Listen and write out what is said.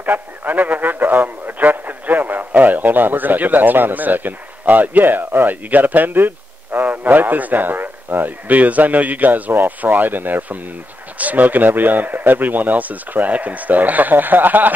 I never heard the address to the jail mail. All right, hold on a second. We're gonna give that to you in Hold on a second. Yeah, all right. You got a pen, dude? Write No, I this down. remember it. All right, because I know you guys are all fried in there from smoking everyone else's crack and stuff.